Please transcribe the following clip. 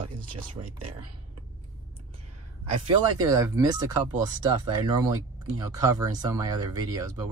Is just right there. I feel like I've missed a couple of stuff that I normally, you know, cover in some of my other videos, but